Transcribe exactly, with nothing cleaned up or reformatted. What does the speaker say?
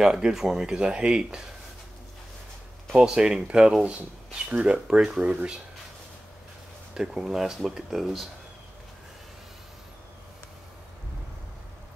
Out good for me because I hate pulsating pedals and screwed up brake rotors. Take one last look at those.